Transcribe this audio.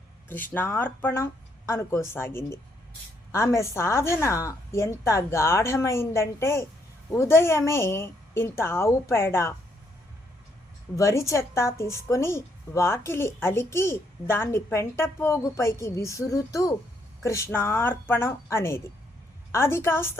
కృష్ణార్పణం అనుకోసాగింది. ఆమె సాధన ఎంత గాఢమైందంటే ఉదయమే ఇంత ఆవు పేడ, వరి చెత్త తీసుకుని వాకిలి అలికి దాన్ని పెంటపోగుపైకి విసురుతూ కృష్ణార్పణం అనేది. అది కాస్త.